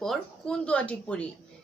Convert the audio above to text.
পর কোন দোয়াটি পড়ি?